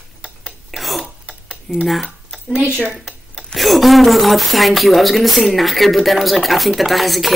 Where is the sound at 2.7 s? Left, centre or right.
Right.